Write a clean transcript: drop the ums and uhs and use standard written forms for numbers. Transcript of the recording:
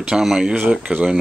Every time I use it, because I